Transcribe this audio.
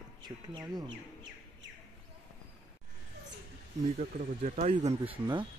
చెట్టులాగే ఉంది. మీకు అక్కడ ఒక జటాయు కనిపిస్తుందా?